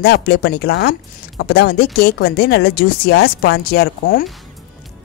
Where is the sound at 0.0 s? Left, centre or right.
Left.